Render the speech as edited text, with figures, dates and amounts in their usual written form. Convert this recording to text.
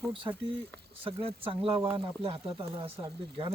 एक्सपोर्टसाठी सगळ्यात चांगला वाहन आपल्या हातात आला असं अगदी.